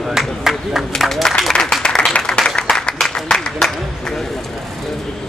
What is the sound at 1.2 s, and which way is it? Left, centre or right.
Applause, centre.